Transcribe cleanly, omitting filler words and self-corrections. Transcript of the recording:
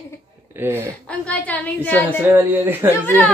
हमको अचानक से इसमें हंसने वाली है।